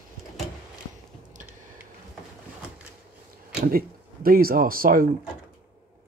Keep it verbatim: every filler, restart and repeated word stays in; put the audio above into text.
And it, these are so